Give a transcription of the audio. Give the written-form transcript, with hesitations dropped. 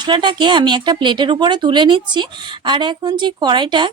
মশলাটাকে আমি একটা প্লেটের উপরে তুলে নিচ্ছি। আর এখন যে কড়াইটা